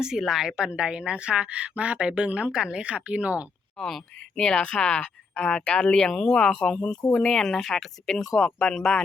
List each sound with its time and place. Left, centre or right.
0.2 s a woman's voice: centre; by 3.4 s right
3.8 s speech: centre
8.4 s speech: centre